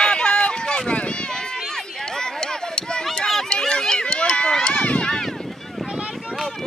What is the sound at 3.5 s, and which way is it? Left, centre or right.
Run, left.